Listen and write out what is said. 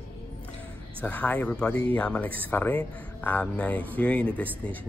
So hi everybody, I'm Alexis Farré. I'm here in the destination